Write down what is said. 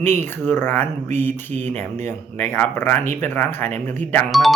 นี่คือร้าน VT แหนมเนืองนะครับ ร้านนี้เป็นร้านขายแหนมเนืองที่ดัง